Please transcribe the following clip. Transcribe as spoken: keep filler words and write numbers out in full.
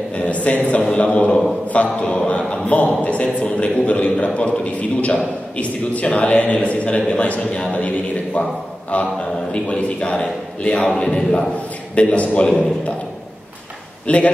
Eh, senza un lavoro fatto a, a monte, senza un recupero di un rapporto di fiducia istituzionale, Enel si sarebbe mai sognata di venire qua a eh, riqualificare le aule della, della scuola elementare.